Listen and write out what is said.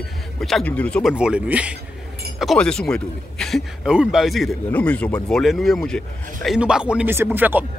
Mwen chak jou m di nou se yon bann vòlè nou ye. E kòmanse sou mwen tou wi. Wi m pa retire tèt mwen non men se yon bann vòlè nou ye monchè. E nou pa konnen mesye pou n fè kòb.